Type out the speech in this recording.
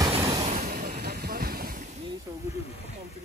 Ni so gudu.